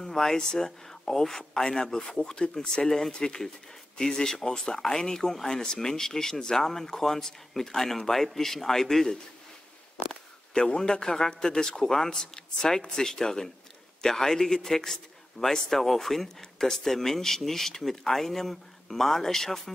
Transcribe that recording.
Weise auf einer befruchteten Zelle entwickelt, die sich aus der Einigung eines menschlichen Samenkorns mit einem weiblichen Ei bildet. Der Wundercharakter des Korans zeigt sich darin. Der heilige Text weist darauf hin, dass der Mensch nicht mit einem Mal erschaffen